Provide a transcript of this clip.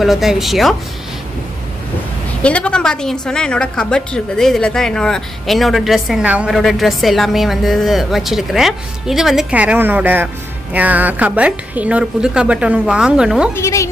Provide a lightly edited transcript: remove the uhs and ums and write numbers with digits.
இவ்வளோ தான் விஷயம். இந்த பக்கம் பார்த்தீங்கன்னு சொன்னால் என்னோடய கபட் இருக்குது. இதில் தான் என்னோடய ட்ரெஸ் அண்ட் அவங்களோட ட்ரெஸ் எல்லாமே வந்து வச்சுருக்கிறேன். இது வந்து கரோனோட கபட். இன்னொரு புது கபட் ஒன்று வாங்கணும்.